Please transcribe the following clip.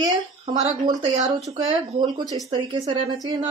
ये हमारा घोल तैयार हो चुका है। घोल कुछ इस तरीके से रहना चाहिए ना।